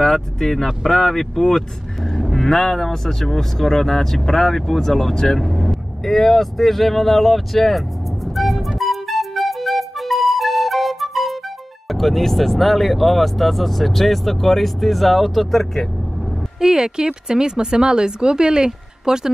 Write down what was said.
Vratiti na pravi put. Nadamo se da ćemo uskoro naći pravi put za Lovćen. I evo stižemo na Lovćen. Ako niste znali, ova staza se često koristi za autotrke. I ekipice, mi smo se malo izgubili, pošto